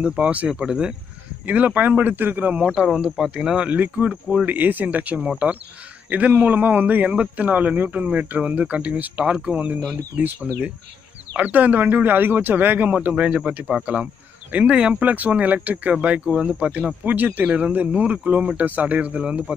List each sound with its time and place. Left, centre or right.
0.2 s a man's voice: right
1.4 s a man's voice: right
2.5 s speech: centre
2.9 s a man's voice: centre; by 5.2 s right
5.2 s speech: centre
6.0 s a man's voice: right
14.5 s a man's voice: centre